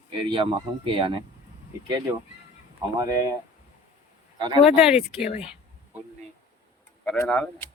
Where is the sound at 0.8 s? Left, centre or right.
Centre.